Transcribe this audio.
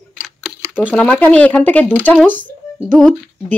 তো সোনামাকে আমি এখান থেকে 2 চামচ দুধ।